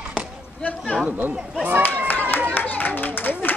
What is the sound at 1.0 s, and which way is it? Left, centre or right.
Speech, right.